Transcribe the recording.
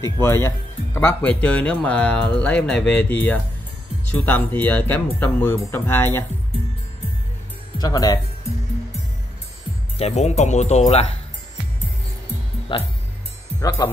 Tuyệt vời nha. Các bác về chơi nếu mà lấy em này về thì sưu tầm thì kém 110 120 nha. Rất là đẹp. Chạy 4 con mô tô là đây, rất là.